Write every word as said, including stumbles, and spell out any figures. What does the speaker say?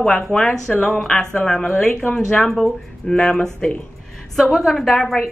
Wagwan, shalom, assalamu alaikum, jambo, namaste. So we're going to dive right